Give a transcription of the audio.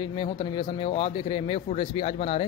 मैं हूं तनवीर हसन में, आप देख रहे हैं मैं फूड रेसिपी। आज बना रहे हैं।